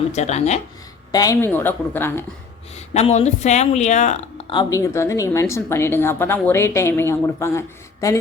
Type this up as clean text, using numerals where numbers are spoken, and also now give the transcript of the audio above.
காமிச்சிட்றாங்க, டைமிங்கோட கொடுக்குறாங்க. நம்ம வந்து ஃபேமிலியாக அப்படிங்கிறத வந்து நீங்கள் மென்ஷன் பண்ணிவிடுங்க. அப்போ தான் ஒரே டைமிங்காக கொடுப்பாங்க. தனி.